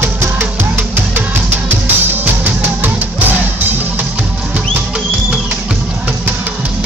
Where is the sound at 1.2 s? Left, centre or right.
Right.